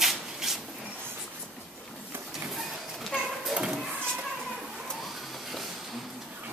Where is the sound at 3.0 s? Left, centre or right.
Centre.